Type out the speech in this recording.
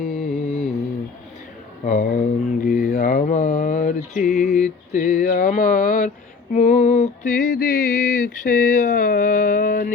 অঙ্গে আমার চিত্তে আমার মুক্তি দীক্ষে আনি।